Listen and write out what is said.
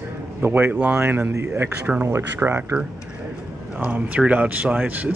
The weight line and the external extractor. 3-dot sights.